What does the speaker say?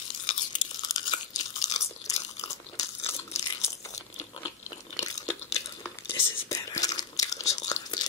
This is better. So comforting.